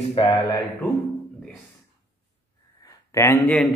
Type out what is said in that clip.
Parallel to this. Tangent.